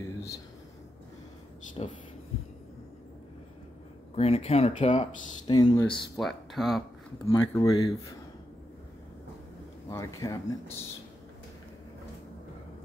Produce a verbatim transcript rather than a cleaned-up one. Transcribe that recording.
Stuff. Granite countertops, stainless flat top with a microwave, a lot of cabinets.